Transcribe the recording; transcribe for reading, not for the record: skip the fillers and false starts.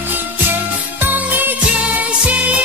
一点，东一点西。